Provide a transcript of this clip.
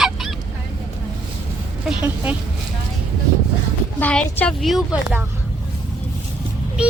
बाहेरचा व्ह्यू बघा.